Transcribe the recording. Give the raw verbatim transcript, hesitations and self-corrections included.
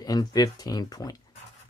fifteen point.